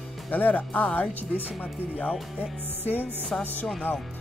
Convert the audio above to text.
Galera, a arte desse material é sensacional.